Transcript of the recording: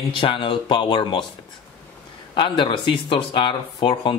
N-channel power MOSFET. And the resistors are 400.